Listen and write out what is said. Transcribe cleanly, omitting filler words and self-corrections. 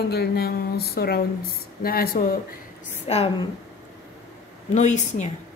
Ng surrounds na so noise niya.